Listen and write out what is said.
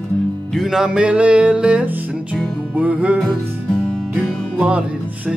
Do not merely listen to the words, do what it says.